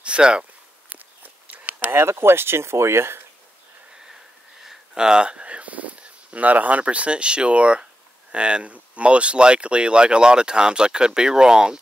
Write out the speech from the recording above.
So, I have a question for you. I'm not 100% sure, and most likely, like a lot of times, I could be wrong.